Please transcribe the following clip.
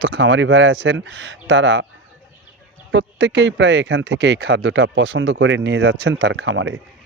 খামারি ভাইরা আছেন তারা প্রত্যেকেই প্রায় এখান থেকে এই খাদ্যটা পছন্দ করে নিয়ে যাচ্ছেন তার খামারে।